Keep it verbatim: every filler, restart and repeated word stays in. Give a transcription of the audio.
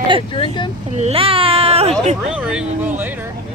Drinking? Hello. Oh, brewery, we will later.